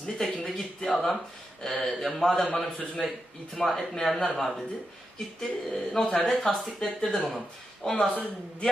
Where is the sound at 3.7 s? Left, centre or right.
Centre.